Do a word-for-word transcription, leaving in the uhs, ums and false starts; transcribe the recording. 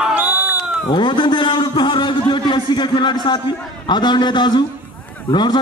अत्यन्तै राम्रो प्रहार रहेको थियो टिएससीका खेलाडी साथी आदरणीय दाजु।